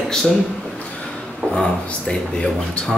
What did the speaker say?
Stayed there one time.